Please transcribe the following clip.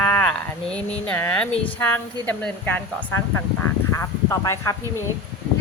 อันนี้นี่นะมีช่างที่ดำเนินการก่อสร้างต่างๆครับ ต่อไปครับพี่มิก